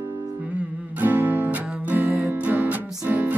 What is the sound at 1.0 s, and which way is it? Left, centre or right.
Music, right.